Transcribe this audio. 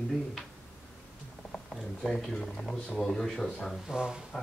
Be. And thank you, most of all, Yoshio-san. Well,